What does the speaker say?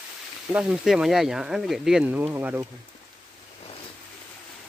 Enda semesti manjai nya lagi din mu ngadu.